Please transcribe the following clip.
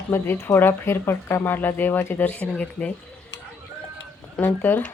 मध्ये थोडा फेरफटका मारला, देवाचे दर्शन घेतले. नंतर.